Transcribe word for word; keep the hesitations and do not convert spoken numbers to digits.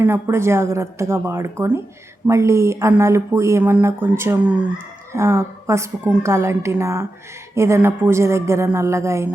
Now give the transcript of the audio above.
అప్పుడు జాగ్రత్తగా వాడుకొని మళ్ళీ ఆ నలుపు ఏమన్నా కొంచెం పసుపు కుంకాలంటినా, ఏదన్నా పూజ దగ్గర నల్లగా అయినా.